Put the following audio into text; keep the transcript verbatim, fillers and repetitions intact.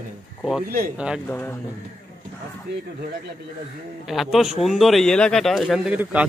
বুঝলে? একদম একদম। এত সুন্দর এই এলাকাটা, এখান থেকে একটু কাছে।